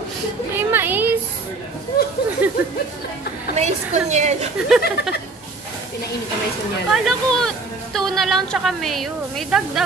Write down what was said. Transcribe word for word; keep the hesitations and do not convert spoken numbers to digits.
May mais. Mais con yelo. Pinainit na mais con yelo. Akala ko tuna lang tsaka mayo. May dagdag.